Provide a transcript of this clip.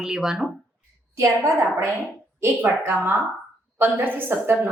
લેવાનું. ત્યારબાદ આપણે એક વાટકામાં 15થી 17.